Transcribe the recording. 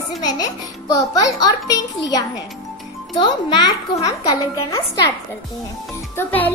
मैंने पर्पल और पिंक लिया है। तो मैट को हम कलर करना स्टार्ट करते हैं। तो पहले